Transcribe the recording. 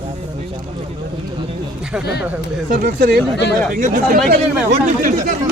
Sir, ఒకసారి ఏం చూపించండి, ఫింగర్ చూపించండి.